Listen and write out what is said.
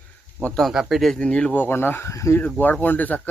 మొత్తం కప్పెట్టేసింది, నీళ్ళు పోకుండా. నీళ్ళు గోడ పొంటి చక్కగా.